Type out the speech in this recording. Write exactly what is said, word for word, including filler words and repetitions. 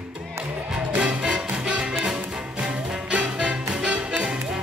(no speech)